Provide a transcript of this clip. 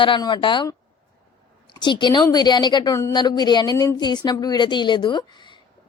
అనమాట. చికెన్ బిర్యానీ కట్ట వండుతున్నారు. బిర్యానీ నేను తీసినప్పుడు వీడియో తీయలేదు.